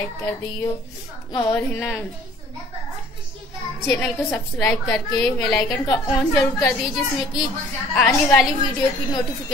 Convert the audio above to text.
कर दियो और है ना चैनल को सब्सक्राइब करके बेल आइकन का ऑन जरूर कर दिए, जिसमें कि आने वाली वीडियो की नोटिफिकेशन।